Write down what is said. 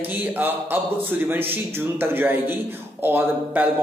कि अब सूर्यवंशी जून तक जाएगी और बेल।